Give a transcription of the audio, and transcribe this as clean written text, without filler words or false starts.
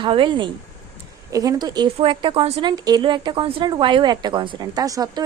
Vowel নেই। এখানে তো এফও একটা কনসোনেন্ট, এলও একটা কনসোনেন্ট, ওয়াইও একটা কনসোনেন্ট, তা সত্ত্বেও।